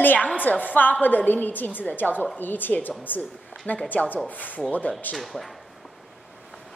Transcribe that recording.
两者发挥的淋漓尽致的，叫做一切种智，那个叫做佛的智慧。